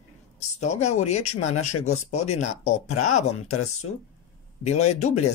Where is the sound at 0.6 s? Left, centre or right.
Left.